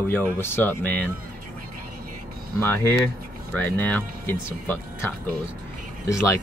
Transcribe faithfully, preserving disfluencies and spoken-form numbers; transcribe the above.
Yo, what's up, man? I'm out here right now getting some fucking tacos. This is like